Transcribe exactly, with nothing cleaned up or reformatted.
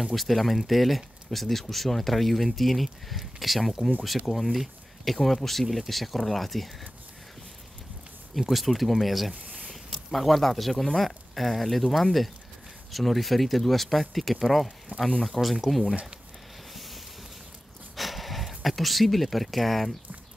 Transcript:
Queste lamentele, questa discussione tra gli juventini, che siamo comunque secondi, e com'è possibile che sia crollati in quest'ultimo mese? Ma guardate, secondo me eh, le domande sono riferite a due aspetti che però hanno una cosa in comune. È possibile perché